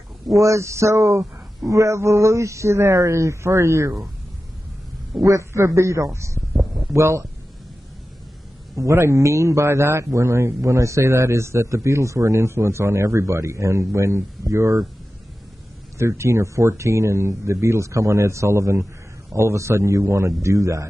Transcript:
Was so revolutionary for you with the Beatles? Well, what I mean by that when I say that is that the Beatles were an influence on everybody, and when you're 13 or 14 and the Beatles come on Ed Sullivan, all of a sudden you want to do that.